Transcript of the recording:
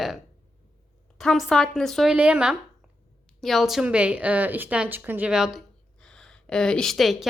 Tam saatini söyleyemem. Yalçın Bey işten çıkınca veya işteyken.